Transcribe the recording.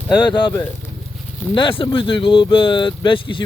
Evet abi. Nasıl bir duygu bu 5 kişi?